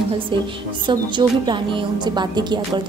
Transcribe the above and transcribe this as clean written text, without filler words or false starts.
से सब जो भी प्राणी है उनसे बातें किया करते।